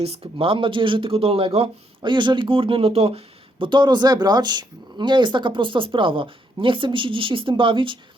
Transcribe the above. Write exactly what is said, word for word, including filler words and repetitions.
Mam nadzieję, że tylko dolnego, a jeżeli górny, no to, bo to rozebrać nie jest taka prosta sprawa. Nie chcę mi się dzisiaj z tym bawić.